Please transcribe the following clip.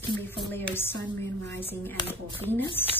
Can be for Leo, Sun, Moon, Rising, and or Venus.